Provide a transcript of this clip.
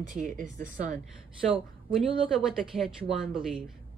Is the sun. So when you look at what the Quechuan believe,